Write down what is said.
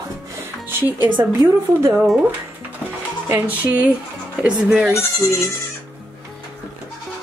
She is a beautiful doe, and she is very sweet.